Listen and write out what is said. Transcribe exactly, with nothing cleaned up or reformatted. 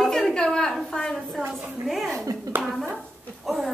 We gotta go out and find ourselves a man, Mama. Or